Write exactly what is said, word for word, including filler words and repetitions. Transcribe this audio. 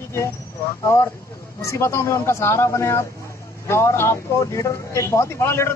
कीजिए और मुसीबतों में उनका सहारा बने आप, और आपको लीडर, एक बहुत ही बड़ा लीडर।